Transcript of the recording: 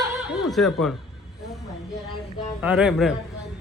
શું છે પણ? હા, રેમ રેમ.